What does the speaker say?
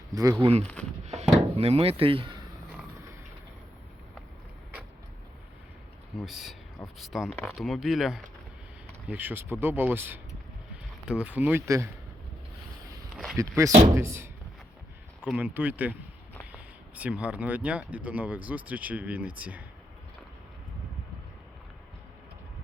Двигун не митий. Ось стан автомобіля. Якщо сподобалось, телефонуйте, підписуйтесь, коментуйте. Всім гарного дня і до нових зустрічей в Вінниці.